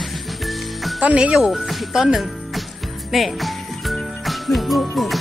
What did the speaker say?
ต้นนี้อยู่อีกต้นหนึ่ง นี่ หนู